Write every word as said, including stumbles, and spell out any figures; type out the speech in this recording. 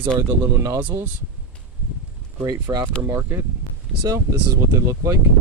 These are the little nozzles. Great for aftermarket. So this is what they look like.